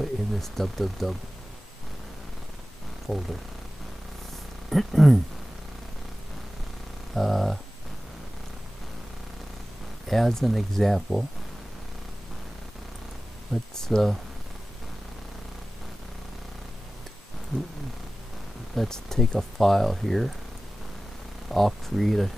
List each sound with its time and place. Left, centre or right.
0.0 s speech: centre
3.1 s speech: centre
4.6 s speech: centre
7.2 s speech: centre
10.0 s speech: centre
13.7 s speech: centre
18.8 s speech: centre
21.5 s speech: centre